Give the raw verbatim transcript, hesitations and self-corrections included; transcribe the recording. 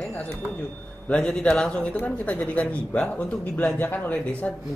Saya nggak setuju. Belanja tidak langsung itu kan kita jadikan hibah untuk dibelanjakan oleh desa.